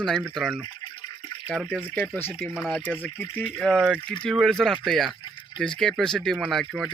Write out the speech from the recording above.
नाही मित्रांनो, कारण त्याचं कॅपॅसिटी म्हणा, त्याचं किती किती वेळच राहतं या त्याची कॅपॅसिटी म्हणा किंवा.